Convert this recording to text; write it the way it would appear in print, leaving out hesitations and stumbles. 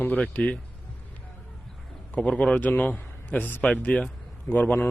সুন্দর একটি কবর করার জন্য এসএস পাইপ দিয়ে ঘর বানানো।